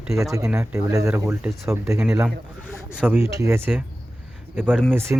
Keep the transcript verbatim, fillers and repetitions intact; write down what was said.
ঠিক আছে কিনা, স্টেবিলাইজার ভোল্টেজ সব দেখে নিলাম, সবই ঠিক আছে। এবার মেশিন।